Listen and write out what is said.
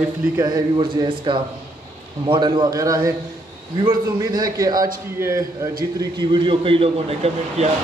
लिखा है व्यूअर्स, ये इसका मॉडल वगैरह है। व्यूअर्स उम्मीद है कि आज की ये G3 की वीडियो कई लोगों ने कमेंट किया।